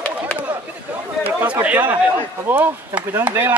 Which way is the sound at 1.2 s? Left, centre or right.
Centre.